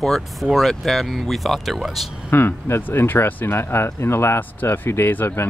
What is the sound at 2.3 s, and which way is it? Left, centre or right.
Speech, left.